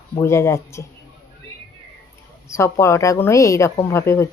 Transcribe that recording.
বোঝা যাচ্ছে। সব পরোটাগুলোই এইরকমভাবে হচ্ছে।